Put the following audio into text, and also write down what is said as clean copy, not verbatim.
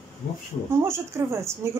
Ну все. Ну, можешь открывать. Мне.